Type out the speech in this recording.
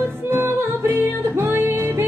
Снова приедут мои.